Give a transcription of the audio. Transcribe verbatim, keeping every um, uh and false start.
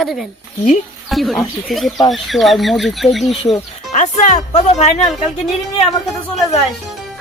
দেবেন। কি, আশি থেকে পাঁচশো আর মজুদ দুইশো। আচ্ছা বাবা, ফাইনাল, কালকে নিয়ে নিয়ে আমার কাছে চলে যাস।